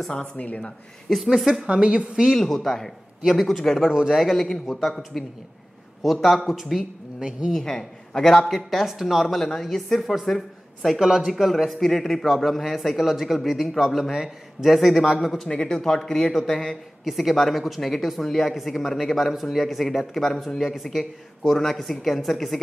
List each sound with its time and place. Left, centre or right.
0.1 s speech: left
1.1 s speech: centre
1.7 s a woman's voice: right
2.3 s speech: centre
3.6 s speech: centre
3.9 s speech: centre
4.2 s speech: centre
6.2 s speech: centre
7.5 s speech: centre
8.8 s speech: centre
11.0 s speech: centre
11.4 s speech: centre
15.4 s speech: centre
17.0 s speech: centre